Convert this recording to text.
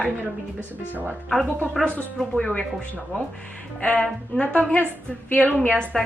Nie robiliby sobie sałatki. Albo po prostu spróbują jakąś nową. Natomiast w wielu miastach